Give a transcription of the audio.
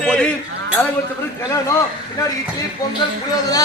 போது நலங்கு வச்ச பிறகு கல்யாணம், பின்னாடி இட்லி பொங்கல் புளியோதரை.